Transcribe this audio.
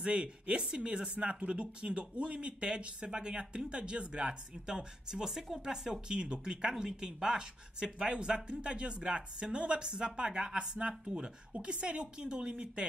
Esse mês a assinatura do Kindle Unlimited, você vai ganhar 30 dias grátis. Então, se você comprar seu Kindle, clicar no link aí embaixo, você vai usar 30 dias grátis. Você não vai precisar pagar assinatura. O que seria o Kindle Unlimited?